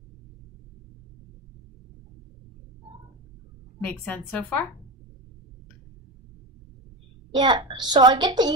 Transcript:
Make sense so far? Yeah, so I get that you